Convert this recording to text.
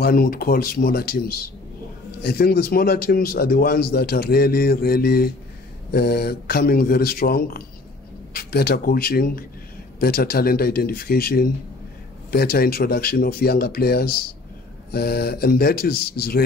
One would call smaller teams. I think the smaller teams are the ones that are really, really coming very strong, better coaching, better talent identification, better introduction of younger players, and that is really.